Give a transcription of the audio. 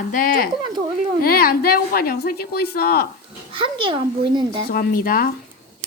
안 돼. 조금만 더 올려. 네, 안 돼. 오빠 영상 찍고 있어. 한 개가 안 보이는데. 죄송합니다.